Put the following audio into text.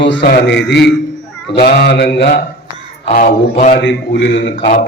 భరోసా అనేది ప్రధానంగా ఆ ఉపాధి కూలీలను.